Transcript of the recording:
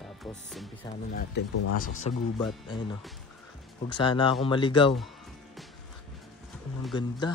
Tapos umpisa na natin pumasok sa gubat. Ayun o. Huwag sana ako maligaw. Ang ganda.